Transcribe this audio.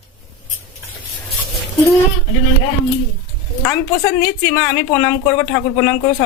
আমি প্রসাদ নিচ্ছি মা, আমি প্রণাম করবো, ঠাকুর প্রণাম করবো।